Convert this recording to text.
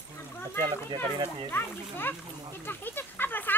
Kasihan aku dia karina ti.